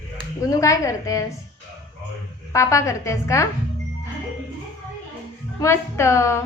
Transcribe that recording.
गुनू काय करतेस? पापा करतेस का? मस्त.